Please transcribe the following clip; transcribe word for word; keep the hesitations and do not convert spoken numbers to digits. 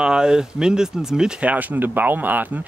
Mindestens mitherrschende Baumarten.